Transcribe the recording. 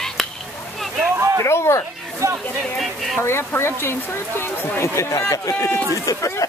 Get over! Hurry up, hurry up, James. Hurry up, James. Hurry up, James. Hurry up,